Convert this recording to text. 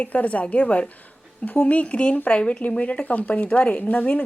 Acre जागेवर भूमी green private limited कंपनीद्वारे नवीन.